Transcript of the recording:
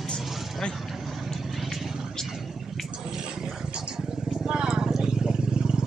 Ay.